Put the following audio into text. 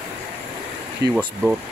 He was brought